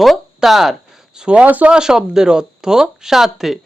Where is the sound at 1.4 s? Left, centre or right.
Right.